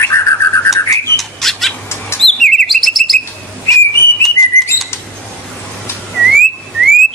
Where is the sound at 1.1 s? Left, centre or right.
Centre.